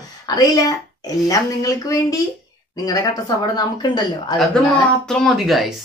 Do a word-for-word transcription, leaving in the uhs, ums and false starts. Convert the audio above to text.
അറിയില്ല. എല്ലാം നിങ്ങൾക്ക് വേണ്ടി, നിങ്ങളുടെ കട്ട സപ്പോർട്ട് നമുക്കുണ്ടല്ലോ, അത് മാത്രം മതി ഗൈസ്.